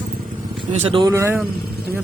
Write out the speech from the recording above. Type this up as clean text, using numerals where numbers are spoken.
Yung sa dulo na yun. Yung